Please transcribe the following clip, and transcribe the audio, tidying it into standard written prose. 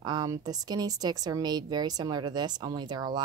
The SkinnyStix are made very similar to this, only they're a lot